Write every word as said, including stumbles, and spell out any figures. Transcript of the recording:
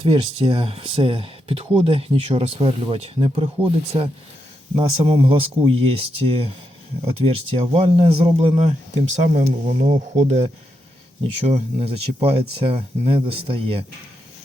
Отверстие все підходить, нічого розсверлювати не приходиться. На самому глазку є отверстие овальне зроблено, тим самим воно входить, нічого не зачіпається, не достає.